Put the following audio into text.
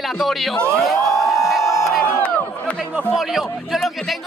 Aleatorio. No tengo folio, yo lo que tengo.